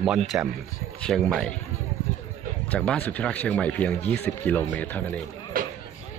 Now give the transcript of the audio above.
ม่อนแจ่มเชียงใหม่ จากบ้านสุดที่รักเชียงใหม่เพียง 20 กิโลเมตรเท่านั้นเอง